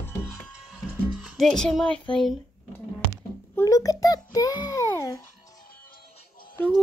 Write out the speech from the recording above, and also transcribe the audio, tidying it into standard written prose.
Did it show my phone? Don't know. Well, look at that there.